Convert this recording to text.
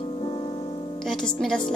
Du hättest mir das